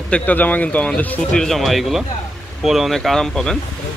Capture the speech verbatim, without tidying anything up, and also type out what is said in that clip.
প্রত্যেকটা জামা কিন্তু আমাদের সুতির জামা, এগুলো পরে অনেক আরাম পাবেন।